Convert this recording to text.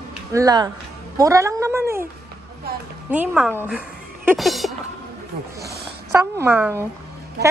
La. Mura lang naman eh. Nimang. Samang.